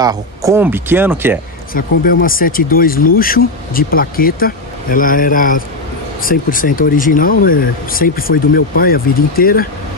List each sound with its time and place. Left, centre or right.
0.0 s speech: centre
1.7 s speech: left